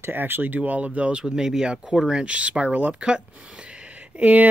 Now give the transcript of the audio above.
to actually do all of those with maybe a 1/4 inch spiral upcut. And